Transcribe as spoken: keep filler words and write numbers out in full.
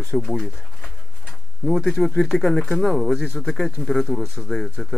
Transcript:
Все будет. Ну вот эти вот вертикальные каналы, вот здесь вот такая температура создается. Это